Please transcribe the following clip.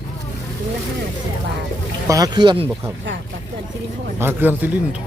ถุงละ50 บาท ปลาเขื่อนบ่ครับ ค่ะปลาเขื่อนสิรินธร ปลาเขื่อนสิรินธ